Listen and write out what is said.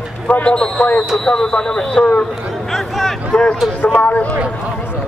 Fumble on the play is recovered by number 2, Garrison Stamatis.